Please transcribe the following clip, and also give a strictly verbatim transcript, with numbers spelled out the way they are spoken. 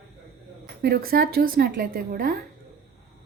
మీరు ఒకసారి చూసినట్లయితే కూడా.